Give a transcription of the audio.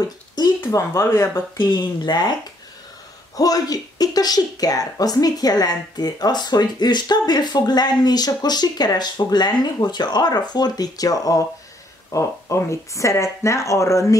Hogy itt van valójában tényleg, hogy itt a siker, az mit jelenti? Az, hogy ő stabil fog lenni, és akkor sikeres fog lenni, hogyha arra fordítja, amit szeretne, arra.